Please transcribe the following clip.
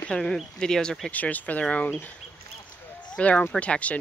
Videos or pictures for their own protection.